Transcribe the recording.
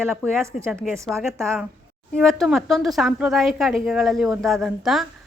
ಎಲ್ಲ ಪೂಯಾಸ್ ಕಿಚನ್ಗೆ ಸ್ವಾಗತ. ಇವತ್ತು ಮತ್ತೊಂದು ಸಾಂಪ್ರದಾಯಿಕ ಅಡುಗೆಗಳಲ್ಲಿ ಒಂದಾದಂಥ.